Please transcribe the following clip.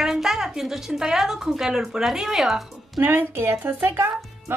Calentar a 180 grados con calor por arriba y abajo. Una vez que ya está seca,